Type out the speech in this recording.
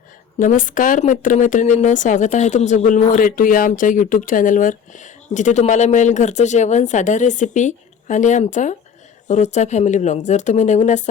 नमस्कार मित्रमैत्रिणींनो, स्वागत आहे तुमचं गुलमोहर एटू या आमच्या यूट्यूब चॅनलवर, जिथे तुम्हाला मिळेल घरचं जेवण, साध्या रेसिपी आणि आमचा रोजचा फॅमिली ब्लॉग. जर तुम्ही नवीन असाल.